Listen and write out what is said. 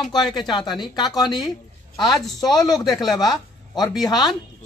हम कहे के चाहता नहीं, का कहनी, आज 100 लोग देख ले बा और बिहान।